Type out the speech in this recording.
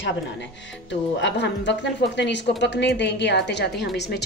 बनाना है। तो अब हम वक्तन फ़वक्तन इसको पकने देंगे, आते जाते हम इसमें।